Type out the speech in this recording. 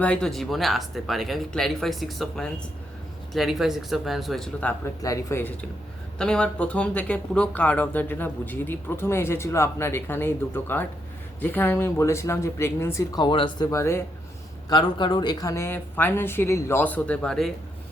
বিবাহিত জীবনে আসতে পারে। কেন কি clarify six of wands, clarify six of wands হয়েছিল, তারপরে ক্ল্যারিফাই এসেছিলো। তো আমি আমার প্রথম থেকে পুরো card of the data বুঝিয়ে দিই। প্রথমে এসেছিলো আপনার এখানেই দুটো কার্ড, যেখানে আমি বলেছিলাম যে প্রেগনেন্সির খবর আসতে পারে, কারোর কারোর এখানে ফাইন্যান্সিয়ালি লস হতে পারে।